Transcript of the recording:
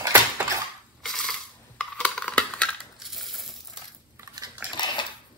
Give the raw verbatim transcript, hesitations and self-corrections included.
(no speech)